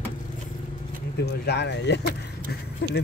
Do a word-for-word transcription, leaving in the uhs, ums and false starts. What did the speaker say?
Từ ra này.